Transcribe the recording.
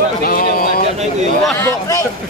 Wah, mbok.